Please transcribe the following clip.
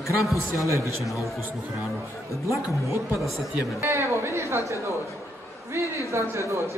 Krampus je alergičan na ukusnu hranu. Dlaka mu otpada sa tjemena. Evo, vidiš da će doći. Vidiš da će doći.